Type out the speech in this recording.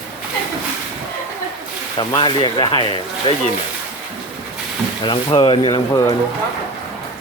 สามารถเรียกได้ได้ยิน กำลังเพลินกำลังเพลิน